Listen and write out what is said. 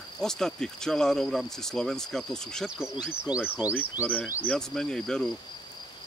Ostatných včelárov v rámci Slovenska to sú všetko užitkové chovy, ktoré viac menej berú.